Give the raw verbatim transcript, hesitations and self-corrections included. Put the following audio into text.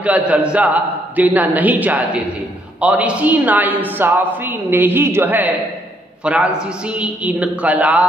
का दर्जा देना नहीं चाहते थे और इसी नाइंसाफ़ी ने ही जो है फ्रांसीसी इनकलाब।